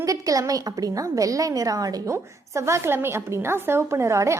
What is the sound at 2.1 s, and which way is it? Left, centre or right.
A woman's voice, right.